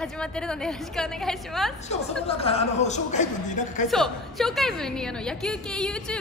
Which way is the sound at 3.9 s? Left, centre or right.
Centre.